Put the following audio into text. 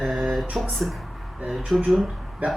Çok sık çocuğun ve